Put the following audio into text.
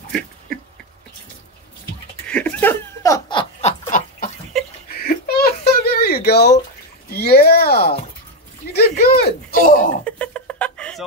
There you go. Yeah. You did good. Oh.